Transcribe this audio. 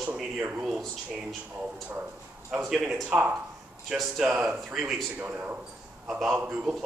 Media rules change all the time. I was giving a talk just 3 weeks ago now about Google.